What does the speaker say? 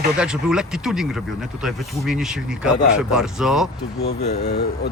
Dodać, że był lekki tuning robiony, tutaj wytłumienie silnika, proszę bardzo. Tu było,